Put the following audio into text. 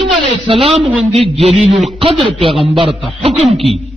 علیه السلام غوندې جلیل القدر پیغمبر ته حکم کیږي.